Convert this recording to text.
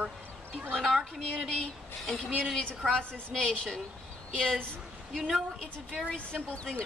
People in our community and communities across this nation is, you know, it's a very simple thing that